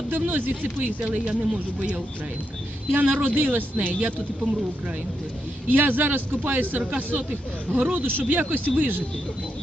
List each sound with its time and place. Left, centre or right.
0.1 s a man's voice: right
1.1 s speech: right
2.9 s a man's voice: right
5.6 s a man's voice: right
7.9 s a man's voice: right